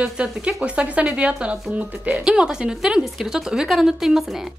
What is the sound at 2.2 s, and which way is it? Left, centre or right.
Speech, centre.